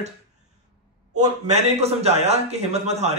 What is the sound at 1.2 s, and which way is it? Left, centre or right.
A man's voice, right.